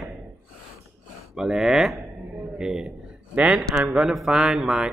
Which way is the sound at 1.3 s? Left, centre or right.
Centre.